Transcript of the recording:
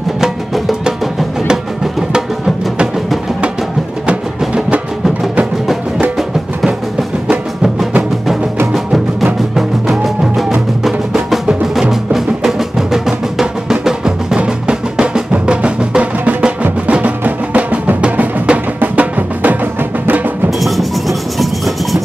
(no speech)